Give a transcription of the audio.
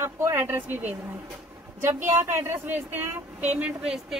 आपको एड्रेस भी भेजना है। जब भी आप एड्रेस भेजते हैं, पेमेंट भेजते